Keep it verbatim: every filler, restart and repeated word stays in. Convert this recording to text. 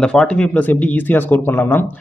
இந்த forty five plus எப்படி ஈஸியாக ஸ்கோர் பண்ணலாம்னா.